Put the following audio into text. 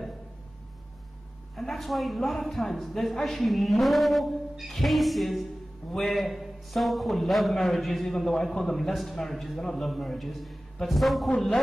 And that's why a lot of times there's actually more cases where so-called love marriages, even though I call them lust marriages, they're not love marriages, but so-called love